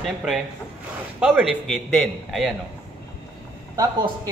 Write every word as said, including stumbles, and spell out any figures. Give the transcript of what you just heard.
Siyempre, power lift gate din. Ayan o. Tapos,